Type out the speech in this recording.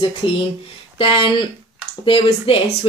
Clean. Then there was this,